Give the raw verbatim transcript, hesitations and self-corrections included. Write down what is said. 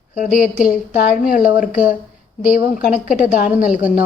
ഹൃദയത്തിൽ താഴ്മയുള്ളവർക്ക് ദൈവം കണക്കറ്റ ദാനം നൽകുന്നു.